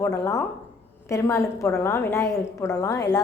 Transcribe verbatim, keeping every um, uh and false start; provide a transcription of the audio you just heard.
போடலாம், பெருமாளுக்கு போடலாம், விநாயகருக்கு போடலாம், எல்லா.